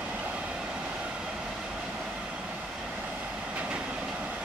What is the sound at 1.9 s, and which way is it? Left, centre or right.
Vehicle, centre.